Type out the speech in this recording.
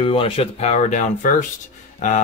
We want to shut the power down first.